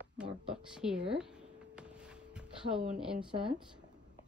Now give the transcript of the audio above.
More books here. Cone incense.